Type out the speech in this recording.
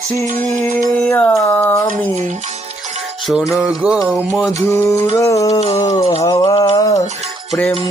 আমি। শোনো গো মধুর হাওয়া, প্রেম।